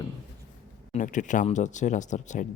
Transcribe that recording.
একটি ট্রাম যাচ্ছে রাস্তার সাইড।